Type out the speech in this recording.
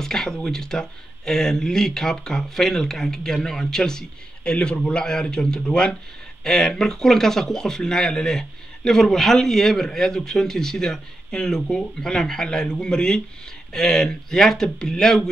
Maskaxda uga jirta League Cupka finalka aan ka gaarnay oo aan Chelsea ay Liverpool la ciyaari doonto dhowaan. Marka kulankaasaa ku qaflinaya laleeyahay Liverpool 1-0 ayaad ogsoontihiin sida in lagu macnaha maxaa lahay lagu mariyey ciyaarta bilowga.